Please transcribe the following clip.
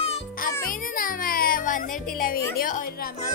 അപ്പൊ ഇന്ന് നമ്മ വന്നിട്ടില്ല വീഡിയോ ഒരു.